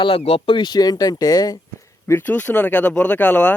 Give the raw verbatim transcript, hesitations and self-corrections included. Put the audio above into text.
చాలా గొప్ప విషయం ఏంటంటే, మీరు చూస్తున్నారు కదా బురద కాలువ.